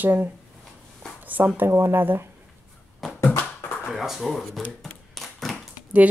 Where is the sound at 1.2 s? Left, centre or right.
Right.